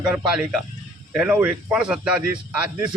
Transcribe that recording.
નગરપાલિકા એનો એક પણ સત્તાધીશ આજની.